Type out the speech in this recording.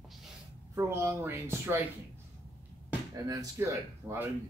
for long range striking. And that's good. A lot of